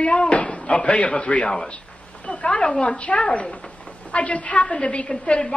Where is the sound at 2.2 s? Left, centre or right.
Left.